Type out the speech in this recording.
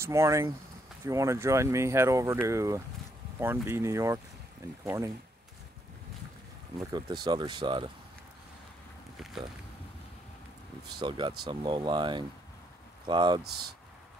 This morning, if you want to join me, head over to Hornby, New York, in Corning. And look at this other side. Look at the, we've still got some low-lying clouds.